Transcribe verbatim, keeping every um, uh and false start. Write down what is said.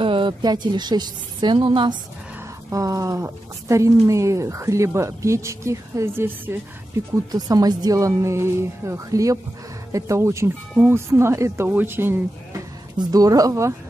Пять или шесть сцен у нас. Старинные хлебопечки здесь пекут самосделанный хлеб. Это очень вкусно, это очень здорово.